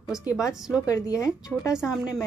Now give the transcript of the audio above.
उसके बाद स्लो कर दिया है। छोटा सा हमने।